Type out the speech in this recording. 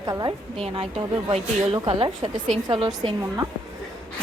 Colour, দেন আরেকটা হবে white yellow colour, সাথে সেম সালোয়ার, সেম ওড়না।